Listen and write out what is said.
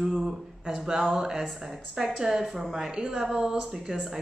Do as well as I expected for my A-levels because I